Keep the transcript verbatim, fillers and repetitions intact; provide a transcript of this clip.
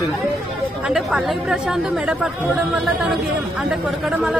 అంటే పల్లవి ప్రశాంత్ మెడ పట్టుకోవడం వల్ల తన గేమ్ అంటే కొరకడం వల్ల.